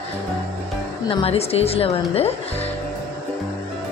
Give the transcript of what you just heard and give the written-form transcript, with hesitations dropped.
இந்த மாதிரி ஸ்டேஜில் வந்து.